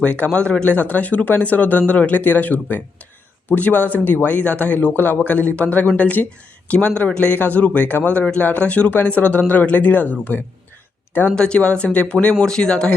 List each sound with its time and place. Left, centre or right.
0.0 s speech: left
11.3 s speech: centre